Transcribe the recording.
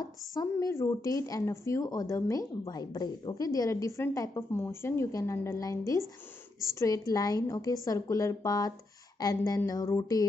Some may rotate and a few other may vibrate. Okay, there are different type of motion. You can underline this straight line, okay, circular path, and then rotate.